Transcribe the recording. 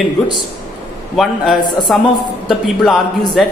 Goods. Some of the people argues that